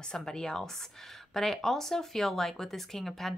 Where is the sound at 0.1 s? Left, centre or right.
Centre.